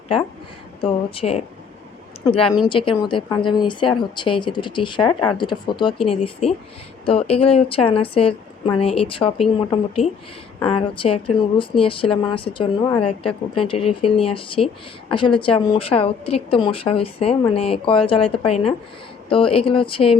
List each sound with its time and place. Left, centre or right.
0.8 s a woman's voice: left